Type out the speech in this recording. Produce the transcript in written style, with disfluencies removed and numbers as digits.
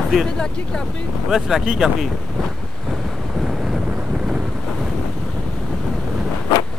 C'est de la quille qui a pris. Ouais, c'est la quille qui a pris.